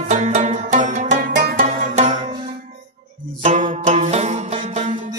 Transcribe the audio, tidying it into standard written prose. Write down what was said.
زه نوکر په مبالک. زه په یو دیدن.